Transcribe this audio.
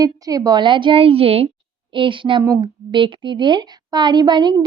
ক্ষেত্রে বলা যায় যে এস নামক ব্যক্তিদের পারিবারিক।